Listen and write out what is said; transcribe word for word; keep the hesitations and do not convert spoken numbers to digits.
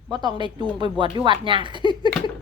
บ่ต้องได้จูงไปบวชอยู่วัดยาก